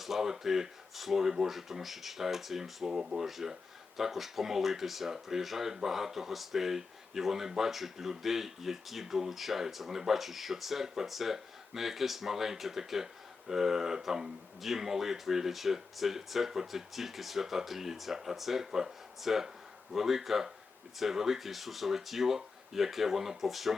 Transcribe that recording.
Славити в Слові Боже, тому що читається їм Слово Боже. Також помолитися. Приїжджають багато гостей, і вони бачать людей, які долучаються. Вони бачать, що церква — це не якесь маленьке таке там дім молитви, чи це церква — це тільки Свята Трійця, а церква — це велике Ісусове тіло, яке воно по всьому.